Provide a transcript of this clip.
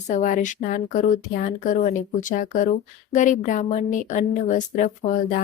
સવારે સ્નાન કરો, ધ્યાન કરો અને પૂજા કરો. ગરીબ બ્રાહ્મણને અન્ન, વસ્ત્ર, ફળ દાન.